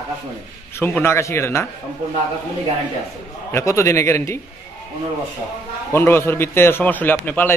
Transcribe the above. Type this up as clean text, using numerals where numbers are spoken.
আকাশমণি। সম্পূর্ণ আকাশি কাঠের না? সম্পূর্ণ আকাশমণি, গ্যারান্টি আছে। এটা কত দিনের গ্যারান্টি? 15 বছর। 15 বছর ভিতরে সমস্যা হলে আপনি পালাই।